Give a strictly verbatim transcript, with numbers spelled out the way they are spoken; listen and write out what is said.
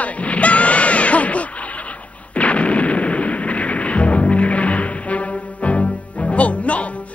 Oh no!